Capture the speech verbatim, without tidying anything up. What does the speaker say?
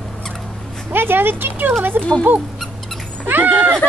你看前面是啾啾，后面是宝宝。